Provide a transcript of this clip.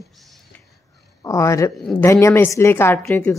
और धनिया मैं इसलिए काट रही हूँ क्योंकि